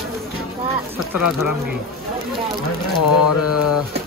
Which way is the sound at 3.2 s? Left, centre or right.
Left.